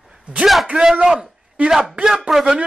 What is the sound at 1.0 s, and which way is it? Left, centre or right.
Speech, centre.